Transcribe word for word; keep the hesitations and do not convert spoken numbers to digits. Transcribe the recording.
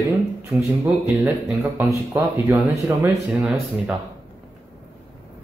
중심부 inlet 냉각 방식과 비교하는 실험을 진행하였습니다.